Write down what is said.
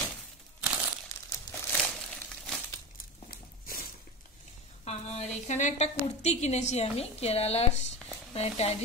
আর এখানে একটা কুর্তি কিনেছি আমি, কেরালার মানে।